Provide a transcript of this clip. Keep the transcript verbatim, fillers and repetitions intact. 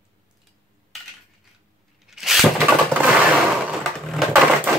(no speech)